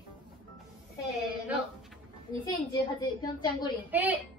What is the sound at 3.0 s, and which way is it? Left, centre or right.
Speech, centre.